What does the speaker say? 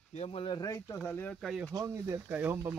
Aquí vamos el reito, salió del callejón y del callejón vamos.